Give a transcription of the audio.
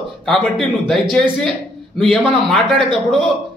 కాబట్టి నువ్వు దయచేసి నువ్వు ఏమన్నా మాట్లాడేటప్పుడు.